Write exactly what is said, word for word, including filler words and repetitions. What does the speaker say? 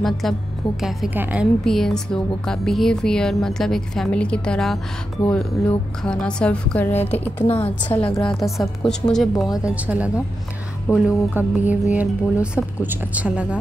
मतलब वो कैफ़े का एम्बियंस, लोगों का बिहेवियर, मतलब एक फैमिली की तरह वो लोग खाना सर्व कर रहे थे। इतना अच्छा लग रहा था सब कुछ, मुझे बहुत अच्छा लगा। वो लोगों का बिहेवियर बोलो, सब कुछ अच्छा लगा।